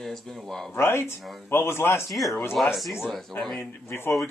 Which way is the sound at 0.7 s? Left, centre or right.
Left.